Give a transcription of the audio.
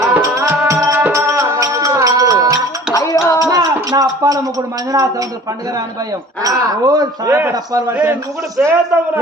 అయ్యో నా అప్పాల ముగ్గుడు మంజునాథ సముద్ర పండుగ రాని భయం. ఓ సాపడ అప్పాలు పడితే ముగ్గుడు పేద.